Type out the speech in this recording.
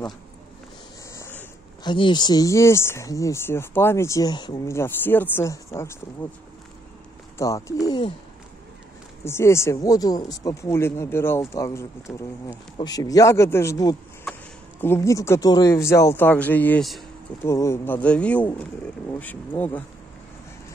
Они все есть, они все в памяти, у меня в сердце. Так что вот так. И здесь я воду с папули набирал также, которую мы... В общем, ягоды ждут. Клубнику, которую взял, также есть, которую надавил. В общем, много.